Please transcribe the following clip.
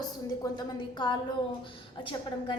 వస్తుంది. కొంతమంది కాల్లో చెప్పడం కానీ.